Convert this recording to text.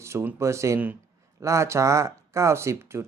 0% ล่าช้า 90.